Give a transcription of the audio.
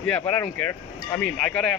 Yeah, but I don't care. I mean, I gotta have